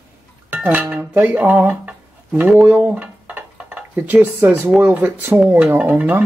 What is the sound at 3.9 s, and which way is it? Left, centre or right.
Speech, right.